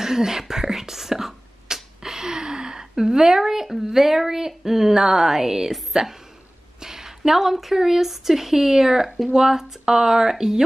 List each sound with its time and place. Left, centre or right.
0.0 s beatboxing: centre
5.9 s speech: centre
6.8 s a sound: centre
7.7 s speech: centre